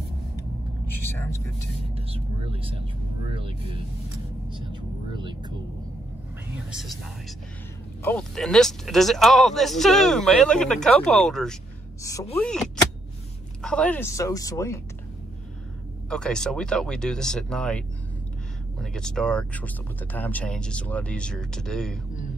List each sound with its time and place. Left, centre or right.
0.8 s vehicle: centre
2.0 s speech: centre
6.7 s speech: centre
8.0 s speech: centre
16.1 s speech: centre